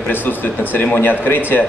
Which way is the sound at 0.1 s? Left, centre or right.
Left.